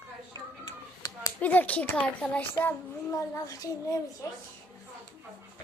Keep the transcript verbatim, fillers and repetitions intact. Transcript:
Bir dakika arkadaşlar. Bunlar laf dinlemeyecek.